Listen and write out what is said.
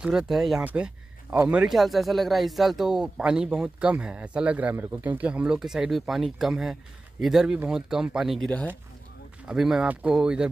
खूबसूरत है यहाँ पे। और मेरे ख्याल से ऐसा लग रहा है इस साल तो पानी बहुत कम है, ऐसा लग रहा है मेरे को, क्योंकि हम लोग के साइड भी पानी कम है, इधर भी बहुत कम पानी गिरा है। अभी मैं आपको इधर।